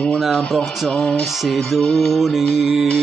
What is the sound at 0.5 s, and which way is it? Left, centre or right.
Music, centre.